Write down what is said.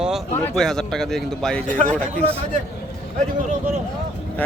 90,000 টাকা দিয়ে কিন্তু ভাই যে গরুটা কিনছে।